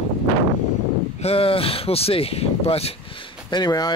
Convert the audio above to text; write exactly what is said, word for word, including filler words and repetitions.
Uh, we'll see. But anyway, I.